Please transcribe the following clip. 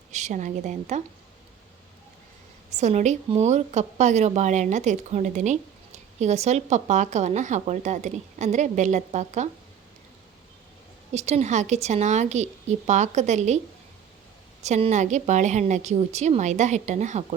ಎಷ್ಟು ಚೆನ್ನಾಗಿದೆ ಅಂತ. ಸೊ ನೋಡಿ, 3 ಕಪ್ಪಾಗಿರೋ ಬಾಳೆಹಣ್ಣು ತೆಗೆದುಕೊಂಡಿದ್ದೀನಿ. ಈಗ ಸ್ವಲ್ಪ ಪಾಕವನ್ನು ಹಾಕ್ಕೊಳ್ತಾ ಇದ್ದೀನಿ, ಅಂದರೆ ಬೆಲ್ಲದ ಪಾಕ. ಇಷ್ಟನ್ನು ಹಾಕಿ ಚೆನ್ನಾಗಿ ಈ ಪಾಕದಲ್ಲಿ ಚೆನ್ನಾಗಿ ಬಾಳೆಹಣ್ಣು ಕಿವುಚಿ ಮೈದಾ ಹಿಟ್ಟನ್ನು ಹಾಕ್ಕೊಳ್ತೀನಿ.